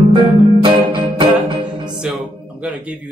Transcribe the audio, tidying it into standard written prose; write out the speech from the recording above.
So I'm gonna give you.